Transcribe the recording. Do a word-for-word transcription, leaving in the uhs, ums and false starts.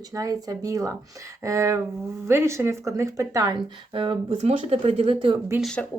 Починається біла. Е, Вирішення складних питань. Е, Зможете приділити більше.